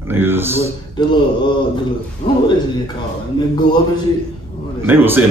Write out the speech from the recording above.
Niggas. The little, I don't know what this shit called. And they go up and shit. They was sitting.